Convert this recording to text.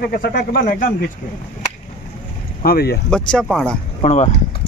के सटा के बना एकदम खींच के। हाँ भैया। बच्चा पाड़ा। पणवा।